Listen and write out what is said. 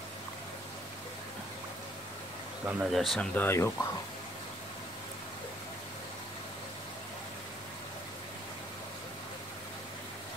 Zannedersem daha yok.